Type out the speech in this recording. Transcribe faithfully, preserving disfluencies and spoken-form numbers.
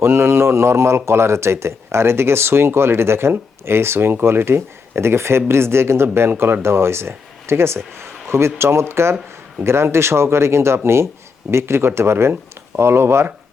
অন্যান্য নর্মাল কলারের চাইতে। আর এদিকে সুইং কোয়ালিটি দেখেন, এই সুইং কোয়ালিটি, এদিকে ফেব্রিক্স দিয়ে কিন্তু ব্যান্ড কলার দেওয়া হয়েছে, ঠিক আছে? খুবই চমৎকার, গ্যারান্টি সহকারে কিন্তু আপনি বিক্রি করতে পারবেন অল ওভার।